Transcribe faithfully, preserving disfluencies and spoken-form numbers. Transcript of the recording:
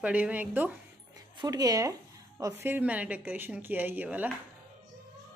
पड़े हुए हैं, एक दो फूट गए हैं, और फिर मैंने डेकोरेशन किया है ये वाला।